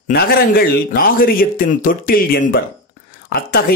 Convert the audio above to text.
நகரங்கள் நாகரிகத்தின் தொட்டில் என்பர். அத்தகைய